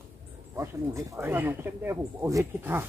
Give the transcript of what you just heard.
Poxa, não vem pra trás não, que você me derruba. Olha o jeito que tá.